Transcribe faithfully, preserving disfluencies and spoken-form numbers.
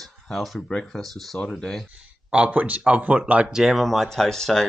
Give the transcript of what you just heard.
Healthy breakfast to start a day. I'll put I'll put like jam on my toast so.